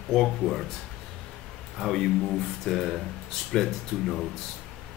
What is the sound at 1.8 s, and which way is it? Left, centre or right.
Speech, centre.